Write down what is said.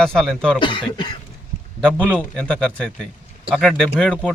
ప్రయాసాలు ఎంతవరకు ఉంటాయి, డబ్బులు ఎంత ఖర్చు అవుతాయి. అక్కడ 77 కోట్లు.